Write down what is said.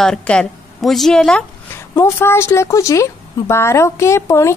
ଦରକାର। ବୁଝିହେଲା? ମୁଁ ଫାଷ୍ଟ ଲେଖୁଛି 12 କେ ପଣି।